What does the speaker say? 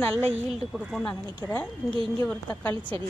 நல்ல ஈல்டு கொடுக்கும்னு நான் நினைக்கிறேன். இங்கே ஒரு தக்காளி செடி.